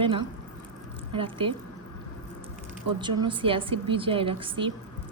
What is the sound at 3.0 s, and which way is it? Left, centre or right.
A woman's voice, centre.